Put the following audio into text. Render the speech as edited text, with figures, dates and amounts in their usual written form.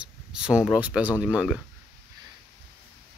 Sombra, olha os pezão de manga.